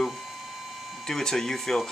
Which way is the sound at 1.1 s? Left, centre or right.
Centre.